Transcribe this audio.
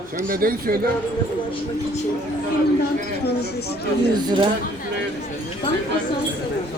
Sen neden söyle? 100 lira.